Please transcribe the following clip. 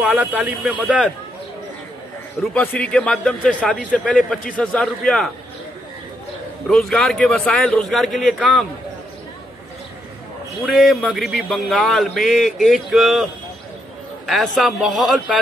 आला तालीम में मदद, रूपाश्री के माध्यम से शादी से पहले 25,000 रुपया, रोजगार के वसाइल, रोजगार के लिए काम। पूरे मगरिबी बंगाल में एक ऐसा माहौल।